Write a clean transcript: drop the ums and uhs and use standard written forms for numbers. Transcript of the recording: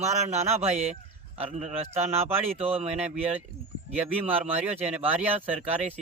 મારા નાના ભાઈએ રસ્તા ના પાડી તો મને ગેબી માર માર્યો છે અને બારિયા સરકારી.